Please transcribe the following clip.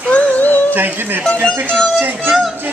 Jane, give me a picture. Jane, Jane, Jane.